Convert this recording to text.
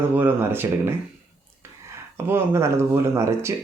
അതുപോലെ ഒന്ന് അരച്ചെടുക്കണേ. അപ്പോൾ നമുക്ക് നല്ലതുപോലെ ഒന്ന് അരച്ച്.